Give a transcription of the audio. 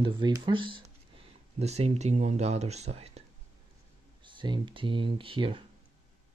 The wafers. The same thing on the other side. Same thing here.